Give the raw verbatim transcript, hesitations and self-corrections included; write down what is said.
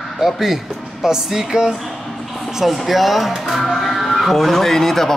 Papi, pastica salteada con Pollo. Proteínita, papi.